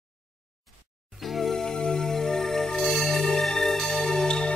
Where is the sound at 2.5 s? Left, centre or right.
Centre.